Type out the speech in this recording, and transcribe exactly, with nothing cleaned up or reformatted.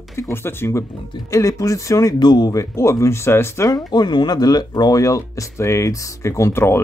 Ti costa cinque punti. E le posizioni dove? O a Winchester o in una delle Royal Estates che controlli.